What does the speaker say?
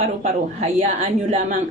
Paru-paro, hayaan nyo lamang.